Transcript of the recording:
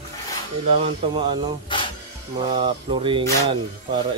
Kailangan to maano, maploringan para.